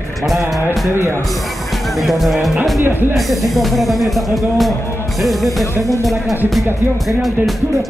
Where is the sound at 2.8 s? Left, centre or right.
Right.